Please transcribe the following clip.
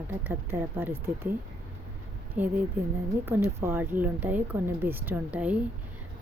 కత్తెర పరిస్థితి. ఏదైతే కొన్ని ఫాల్ట్లు ఉంటాయి, కొన్ని బెస్ట్ ఉంటాయి.